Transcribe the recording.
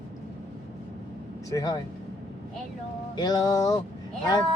Say hi. Hello. Hello. Hello.